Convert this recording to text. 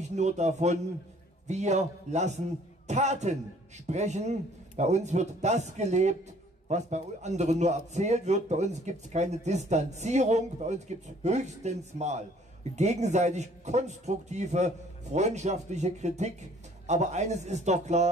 Nicht nur davon, wir lassen Taten sprechen. Bei uns wird das gelebt, was bei anderen nur erzählt wird. Bei uns gibt es keine Distanzierung, bei uns gibt es höchstens mal gegenseitig konstruktive, freundschaftliche Kritik. Aber eines ist doch klar.